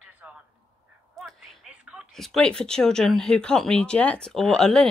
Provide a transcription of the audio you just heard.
It's great for children who can't read yet or are learning.